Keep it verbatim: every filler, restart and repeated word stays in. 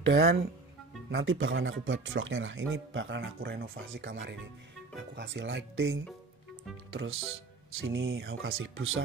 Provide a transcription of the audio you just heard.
Dan nanti bakalan aku buat vlognya lah. Ini bakalan aku renovasi kamar ini. Aku kasih lighting, terus sini aku kasih busa.